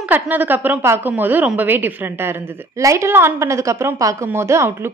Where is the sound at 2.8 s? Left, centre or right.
Right.